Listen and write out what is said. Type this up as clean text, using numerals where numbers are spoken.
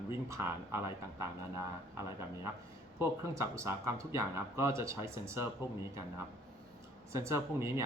วิ่งผ่านอะไรต่างๆ นานาอะไรแบบนี้ครับ พวกเครื่องจักรอุตสาหกรรมทุกอย่างนะครับ ก็จะใช้เซ็นเซอร์พวกนี้กันนะครับ เซ็นเซอร์พวกนี้เนี่ย